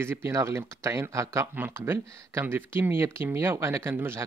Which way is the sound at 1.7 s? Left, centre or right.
Right.